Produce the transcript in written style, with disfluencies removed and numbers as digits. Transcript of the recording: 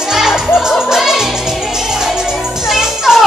That's the way it is.